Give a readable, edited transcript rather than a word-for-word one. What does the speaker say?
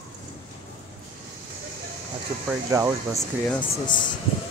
Aqui o playground para as crianças.